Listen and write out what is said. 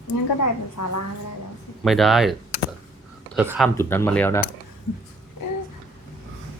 งั้นก็ได้เป็นศาลาไม่ได้แล้วสิ ไม่ได้ เธอข้ามจุดนั้นมาแล้วนะ